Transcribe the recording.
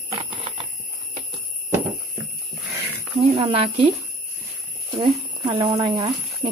ഇനി നന്നാക്കി ഇത് നല്ലോണം ഇങ്ങനെ.